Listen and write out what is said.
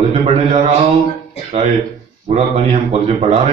में पढ़ने जा रहा हूँ, चाहे बुरा पानी हम कॉलेज में पढ़ा रहे।